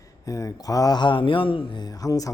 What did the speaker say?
과하면 항상.